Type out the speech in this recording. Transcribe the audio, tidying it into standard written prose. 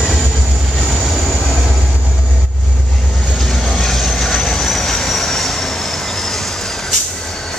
(no speech)